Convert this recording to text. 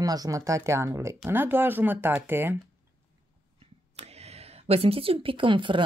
Prima jumătate a anului. În a doua jumătate vă simțiți un pic înfrânt.